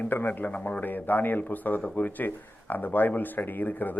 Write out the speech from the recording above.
இன்டர்நெட்ல நம்மளுடைய தானியேல் புஸ்தகத்தை குறித்து அந்த பைபிள் ஸ்டடி இருக்கிறது.